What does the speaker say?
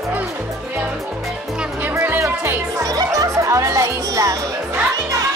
Give her a little taste. Out of La Isla.